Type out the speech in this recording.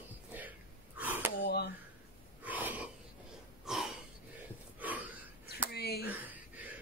4, 3.